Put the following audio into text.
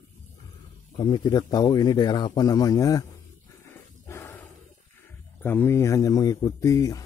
Kami tidak tahu ini daerah apa namanya. Kami hanya mengikuti.